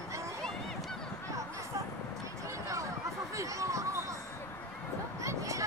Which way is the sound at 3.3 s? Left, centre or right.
Right.